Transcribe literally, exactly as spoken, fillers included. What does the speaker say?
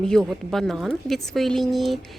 Йогурт банан від своєї лінії.